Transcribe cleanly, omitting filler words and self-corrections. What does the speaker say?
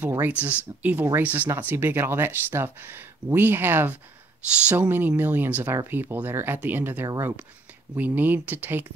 Evil racist, Nazi bigot, all that stuff. We have so many millions of our people that are at the end of their rope. We need to take